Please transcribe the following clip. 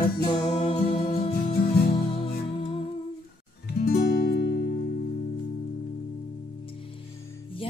Maintenant.